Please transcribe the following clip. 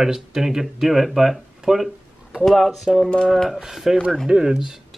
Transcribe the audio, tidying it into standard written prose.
I just didn't get to do it, but pulled out some of my favorite dudes.